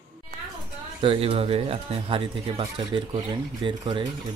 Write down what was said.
তো এভাবে আপনি হাঁড়ি থেকে বাচ্চা বের করবেন, বের করে।